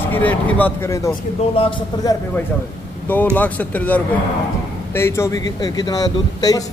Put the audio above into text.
इसकी रेट की बात करें तो? इसके 2,70,000 रुपये भाई साहब। 2,70,000 रुपये। 23-24 कितना दूध? 23।